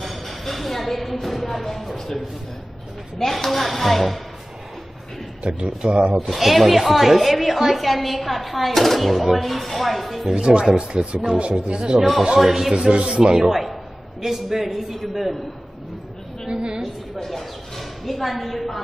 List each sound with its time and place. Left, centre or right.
0.0 s speech: centre
3.2 s speech: centre
5.9 s speech: right
6.1 s speech: centre
10.3 s speech: right
11.3 s speech: right
12.4 s speech: centre
12.8 s speech: right
13.1 s speech: right
13.5 s speech: centre
16.4 s speech: right
17.2 s speech: centre